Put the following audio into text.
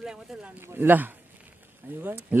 ल।